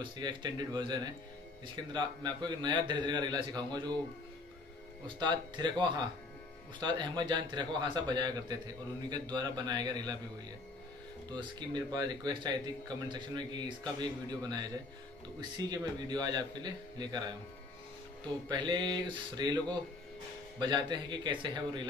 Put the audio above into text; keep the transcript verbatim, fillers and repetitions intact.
उसी का extended version है, जिसके अंदर मैं आपको एक नया धीरे धीरे का रेला सिखाऊंगा जो उस्ताद थिरकवा खां, उस्ताद अहमद जान थिरकवा खां साहब बजाया करते थे और उन्हीं के द्वारा बनाया गया रेला भी वही है। तो इसकी मेरे पास रिक्वेस्ट आई थी कमेंट सेक्शन में कि इसका भी एक वीडियो बनाया जाए, तो इसी के मैं वीडियो आज आपके लिए लेकर आया हूँ। तो पहले उस रेले को बजाते हैं कि कैसे है वो रेला।